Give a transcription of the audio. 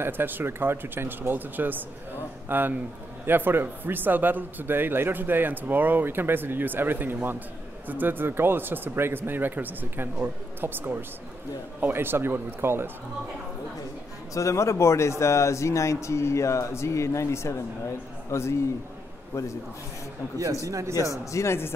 Attached to the card to change the voltages. And yeah, for the freestyle battle today, later today and tomorrow, you can basically use everything you want. The goal is just to break as many records as you can, or top scores. Yeah. Or HWBot would call it. Okay. So the motherboard is the Z90, Z97, right? Or Z, what is it? I'm confused. Yeah, Z97. Yes, Z97.